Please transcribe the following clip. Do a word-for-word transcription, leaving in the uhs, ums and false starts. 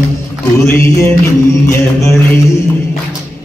കുറിയണിഞ്ഞവളെ.